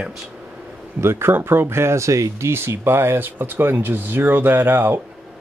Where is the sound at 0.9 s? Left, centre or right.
Right.